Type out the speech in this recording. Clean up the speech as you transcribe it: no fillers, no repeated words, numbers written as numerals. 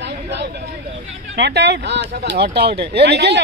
Not out. Not out है. ए निखिल.